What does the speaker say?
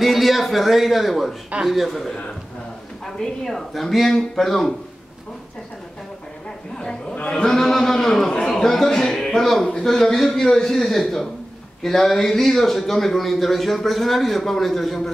Lilia Ferreira de Walsh. Lilia Ferreira. Aurelio. También, perdón. Vos estás anotado para hablar. No. No, entonces, perdón, entonces lo que yo quiero decir es esto, que la de Lido se tome con una intervención personal y yo hago una intervención personal.